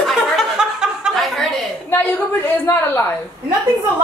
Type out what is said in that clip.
I heard it. I heard it. Now you can put, it's not alive. Nothing's alive.